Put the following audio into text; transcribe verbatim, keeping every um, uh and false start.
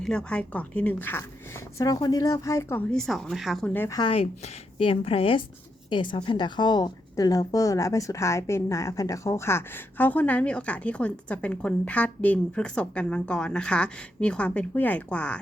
ที่เลือกไพ่กล่องที่ หนึ่ง ค่ะสำหรับคนที่เลือกไพ่กองที่ สอง นะคะ คุณได้ไพ่ The Empress Ace of Pentacles The Lover และใบสุดท้ายเป็น Nine of Pentacles ค่ะ เขาคนนั้นมีโอกาสที่คนจะเป็นคนธาตุดินพฤษภกันย์มังกรนะคะ มีความเป็นผู้ใหญ่กว่า